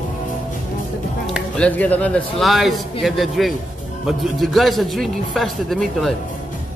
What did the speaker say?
Let's get another slice, get the drink. But the guys are drinking faster than me tonight.